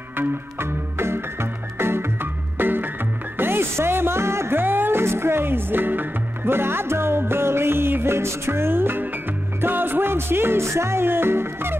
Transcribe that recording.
They say my girl is crazy, but I don't believe it's true. 'Cause when she's saying.